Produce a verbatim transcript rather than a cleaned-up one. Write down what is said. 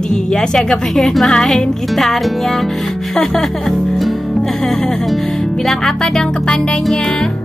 Dia sih agak pengen main gitarnya. Bilang apa dong ke pandanya?